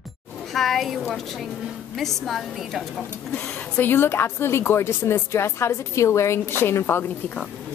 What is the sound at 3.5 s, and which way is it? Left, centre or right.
A woman's voice, left.